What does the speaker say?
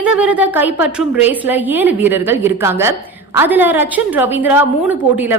இந்த விருதை கைப்பற்றும் ரேஸ்ல 7 வீரர்கள் இருக்காங்க. அதுல ரச்சின் ரவீந்திரா 3 போட்டியில